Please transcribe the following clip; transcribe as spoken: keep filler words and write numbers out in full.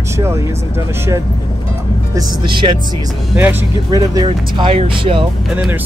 Shell. He hasn't done a shed in a while. This is the shed season. They actually get rid of their entire shell, and then there's